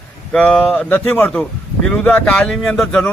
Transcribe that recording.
નથી મળતું. પિલુદા કાલીની અંદર જનો.